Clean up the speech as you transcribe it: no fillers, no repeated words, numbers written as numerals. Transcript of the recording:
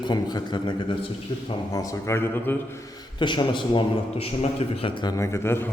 Kombi xətlərinə qədər çəkilib, tam hazır qaydadadır. Döşəməsi laminat döşəmə, TV xətlərinə qədər.